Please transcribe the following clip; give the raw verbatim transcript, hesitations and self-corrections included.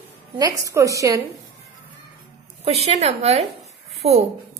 Next question, question number four.